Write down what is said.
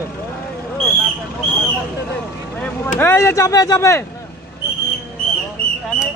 এই যে যাবে যাবে।